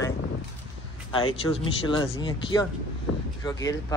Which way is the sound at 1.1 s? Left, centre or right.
Centre.